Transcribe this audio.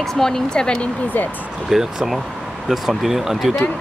Next morning, 17 PZ. Okay, some more. Let's continue until.